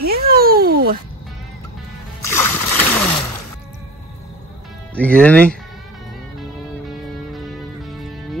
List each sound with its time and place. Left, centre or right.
0.0 s a sound: right
2.2 s splash: centre
4.9 s speech: centre
6.9 s music: centre